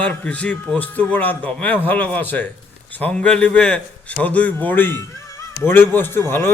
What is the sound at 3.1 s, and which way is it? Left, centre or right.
A man's voice, centre.